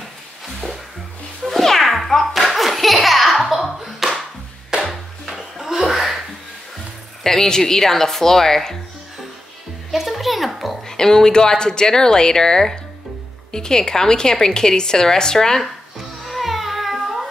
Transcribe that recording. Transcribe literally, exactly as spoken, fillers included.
Meow. Meow. That means you eat on the floor. You have to put it in a bowl. And when we go out to dinner later, you can't come. We can't bring kitties to the restaurant.